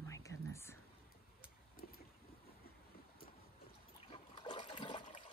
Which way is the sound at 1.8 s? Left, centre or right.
Left.